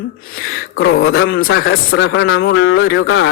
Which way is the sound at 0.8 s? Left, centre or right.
Left.